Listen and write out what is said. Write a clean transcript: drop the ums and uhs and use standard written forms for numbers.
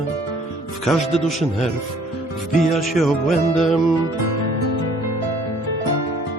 W każdy duszy nerw wbija się obłędem.